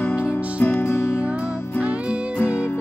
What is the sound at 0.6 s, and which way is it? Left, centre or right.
Music, left.